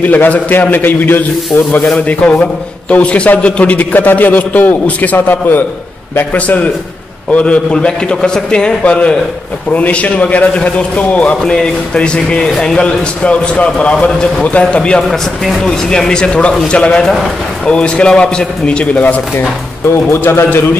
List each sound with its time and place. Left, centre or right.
0.0 s a man's voice: left
2.0 s a man's voice: left
6.3 s a man's voice: left
11.5 s a man's voice: centre
20.1 s a man's voice: left